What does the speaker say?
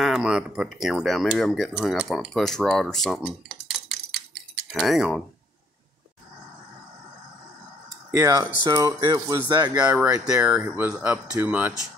I'm gonna have to put the camera down. Maybe I'm getting hung up on a push rod or something. Hang on. Yeah, so it was that guy right there. It was up too much.